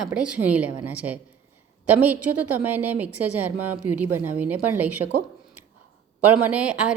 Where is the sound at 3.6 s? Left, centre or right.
Right.